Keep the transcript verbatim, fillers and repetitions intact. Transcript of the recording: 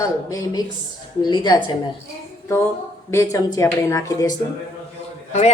તલ બે મિક્સ લીધા છે મેં, તો બે ચમચી આપણે નાખી દઈશું. હવે.